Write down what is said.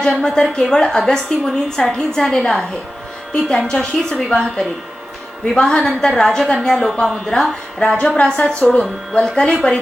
जन्म तर केवळ अगस्ती मुनींसाठीच झालेला आहे. ती त्यांच्याशीच विवाह करील. विवाहानंतर राजकन्या लोपामुद्रा राजप्रासाद सोडून वल्कले.